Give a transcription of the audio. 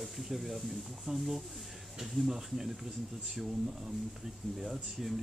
Käuflich erwerben im Buchhandel. Wir machen eine Präsentation am 3. März hier im